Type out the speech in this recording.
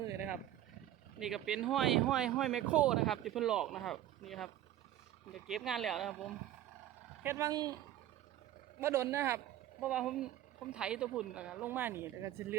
มือนะครับ นี่ก็เป็นห้อยแมคโครนะครับที่เพิ่นหลอกนะครับ นี่ครับ มันจะเก็บงานแล้วนะครับผม เฮ็ดวัง บ่ดนนะครับ เพราะว่าผมไถตัวพุ่นแล้วก็ลงมานี่แล้วก็สิเหลือ